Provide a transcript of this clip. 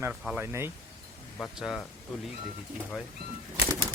আর ফালাই নাই, বাচ্চা তুলি, দেখি কি হয়।